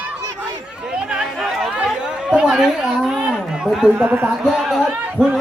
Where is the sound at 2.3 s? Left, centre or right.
Centre.